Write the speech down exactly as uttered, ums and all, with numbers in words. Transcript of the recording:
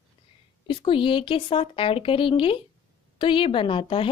इसको ये के साथ ऐड करेंगे तो ये बनाता है।